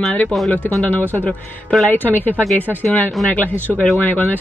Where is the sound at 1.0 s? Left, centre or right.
Right.